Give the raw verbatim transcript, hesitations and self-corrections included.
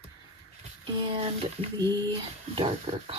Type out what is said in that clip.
and the darker